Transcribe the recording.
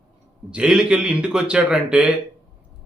జైలుకి వెళ్ళి ఇంటికి వచ్చాడంటే.